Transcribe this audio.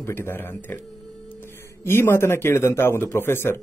ಬಿಟ್ಟಿದಾರ ಅಂತ ಹೇಳಿ. ಈ ಮಾತನ್ನ ಕೇಳಿದಂತ ಒಂದು ಪ್ರೊಫೆಸರ್.